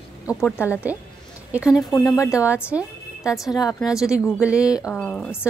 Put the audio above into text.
ওপরতলাতে। এখানে phone number দেওয়া আছে। তাছাড়া আপনারা যদি গুগলে